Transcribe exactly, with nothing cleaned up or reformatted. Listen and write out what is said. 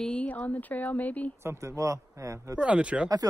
On the trail, maybe? Something, well, yeah. We're on the trail. I feel